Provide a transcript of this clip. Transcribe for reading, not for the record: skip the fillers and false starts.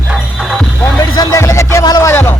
Competition দেখলে যে কে ভালো বাজালো।